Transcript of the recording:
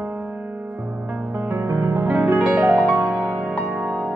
(no speech)